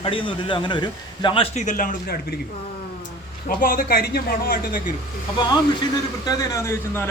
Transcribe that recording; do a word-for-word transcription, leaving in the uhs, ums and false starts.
അടിയിൽ നിന്ന് വരില്ല, അങ്ങനെ വരും. ലാസ്റ്റ് ഇതെല്ലാം കൂടി പിന്നെ അടുപ്പിലേക്ക് വരും. അപ്പോൾ അത് കരിഞ്ഞ മണമായിട്ട് ഇതൊക്കെ വരും. അപ്പോൾ ആ മെഷീന്റെ ഒരു പ്രത്യേകത എന്നാന്ന് ചോദിച്ചാൽ.